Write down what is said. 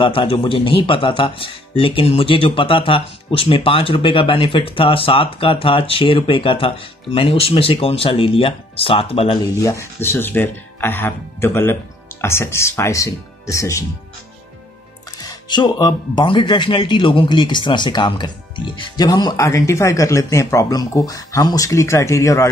था, जो मुझे नहीं पता था, लेकिन मुझे जो पता था उसमें 5 रुपए का बेनिफिट था, 7 का था, 6 रुपए का था, तो मैंने उसमें से कौन सा ले लिया? 7 वाला ले लिया। This is where I have developed a satisficing decision. So bounded rationality लोगों के लिए किस तरह से काम करती है? जब हम आइडेंटिफाई कर लेते हैं प्रॉब्लम को, हम उसके लिए क्राइटेरिया और